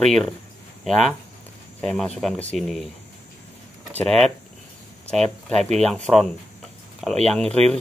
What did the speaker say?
Rear ya. Saya masukkan ke sini. Jret. Saya pilih yang front. Kalau yang rear.